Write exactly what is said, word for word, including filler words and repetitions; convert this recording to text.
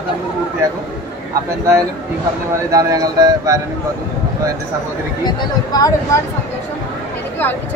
നമ്മൾ പൂർത്തിയാക്കും. അപ്പൊ എന്തായാലും ഈ പറഞ്ഞ പോലെ ഇതാണ് ഞങ്ങളുടെ വരനും വധുവും. അപ്പൊ എന്റെ സഹോദരിക്ക് എന്തായാലും ഒരുപാട് ഒരുപാട് സന്തോഷം. എനിക്കും ആൽഫി.